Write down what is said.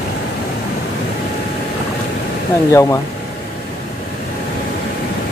Nó ăn dầu mà.